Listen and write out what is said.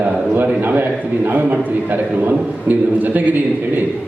ರೂವಾರಿ ನಾವೇ ಆಗ್ತೀವಿ, ನಾವೇ ಮಾಡ್ತೀವಿ ಈ ಕಾರ್ಯಕ್ರಮವನ್ನು, ನೀವು ನಮ್ಮ ಜೊತೆಗಿರಿ ಅಂತ ಹೇಳಿ.